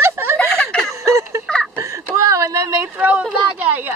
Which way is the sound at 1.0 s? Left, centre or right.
Right.